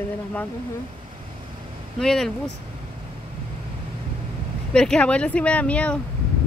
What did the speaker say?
De las manos. No viene el bus. Pero es que abuelo sí me da miedo.